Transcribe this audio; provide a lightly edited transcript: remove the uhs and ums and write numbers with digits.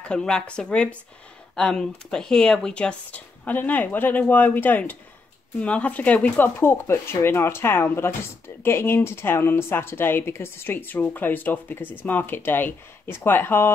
And racks of ribs. But here we just, I don't know why we don't. I'll have to go. We've got a pork butcher in our town, but I just getting into town on a Saturday because the streets are all closed off because it's market day is quite hard.